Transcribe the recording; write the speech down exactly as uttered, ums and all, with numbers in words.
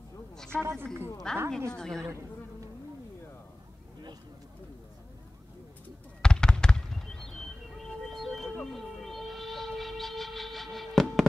近づく満月の夜。